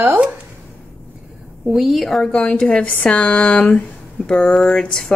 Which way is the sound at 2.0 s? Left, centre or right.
Centre.